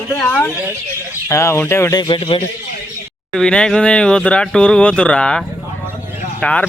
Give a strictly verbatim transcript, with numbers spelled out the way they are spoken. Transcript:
ఆ, ఉంటాయి ఉంటాయి, పెట్టు పెట్టు. వినాయకుని పోతురా, టూర్ పోతుర్రా? కార్.